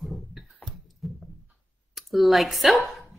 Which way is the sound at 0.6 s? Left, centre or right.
Left.